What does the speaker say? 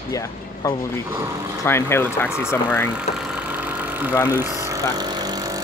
Yeah, probably try and hail a taxi somewhere and vamoose back.